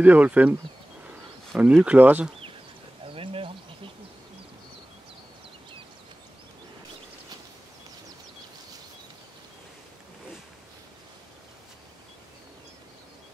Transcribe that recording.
Hul 15. Og nye klodser. Er du ven med ham på Facebook?